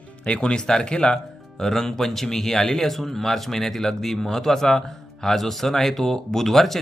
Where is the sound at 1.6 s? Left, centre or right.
Centre.